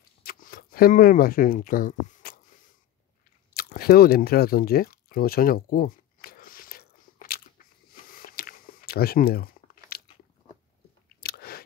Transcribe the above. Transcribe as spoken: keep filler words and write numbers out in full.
해물 맛이, 그러니까 새우 냄새라든지 그런 거 전혀 없고 아쉽네요.